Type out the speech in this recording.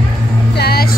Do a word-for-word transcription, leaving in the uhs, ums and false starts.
Flash.